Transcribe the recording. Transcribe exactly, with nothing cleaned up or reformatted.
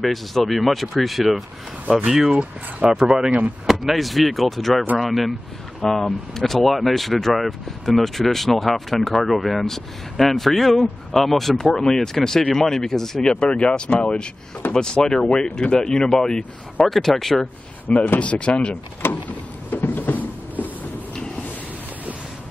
Basis, they'll be much appreciative of you uh, providing them a nice vehicle to drive around in. Um, it's a lot nicer to drive than those traditional half-ton cargo vans. And for you, uh, most importantly, it's gonna save you money because it's gonna get better gas mileage, but it's lighter weight due to that unibody architecture and that V six engine.